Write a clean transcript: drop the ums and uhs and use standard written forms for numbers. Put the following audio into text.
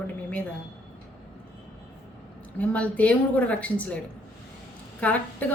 మీ మీద, మిమ్మల్ని దేవుడు కూడా రక్షించలేడు. కరెక్ట్గా.